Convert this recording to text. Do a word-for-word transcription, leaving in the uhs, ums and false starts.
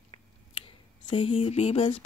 Say he's Mima's.